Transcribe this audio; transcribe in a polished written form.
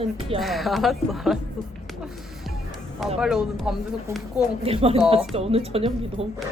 티야. 알았어, 알았어. 아, 빨리 오늘 밤새서 고기 구워 먹고 내 말이 나 싶다. 진짜 오늘 저녁이 너무.